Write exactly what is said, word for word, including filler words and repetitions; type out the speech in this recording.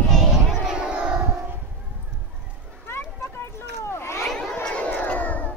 Hand पकड़ लो।